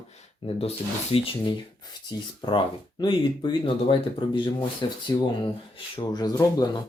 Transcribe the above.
не досить досвідчений в цій справі. Ну і відповідно давайте пробіжимося в цілому, що вже зроблено.